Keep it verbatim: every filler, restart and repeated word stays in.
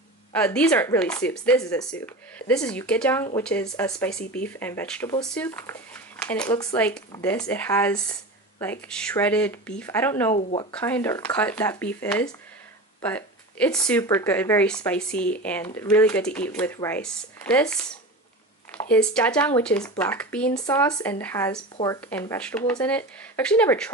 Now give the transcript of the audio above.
Uh, these aren't really soups. This is a soup. This is yukgaejang, which is a spicy beef and vegetable soup. And it looks like this. It has like shredded beef. I don't know what kind or cut that beef is, but it's super good, very spicy and really good to eat with rice. This is jjajang, which is black bean sauce and has pork and vegetables in it. I've actually never tried.